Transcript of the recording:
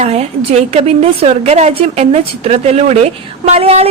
ജേക്കബിന്റെ സ്വർഗരാജ്യം എന്ന ചിത്രത്തിലൂടെ മലയാളി.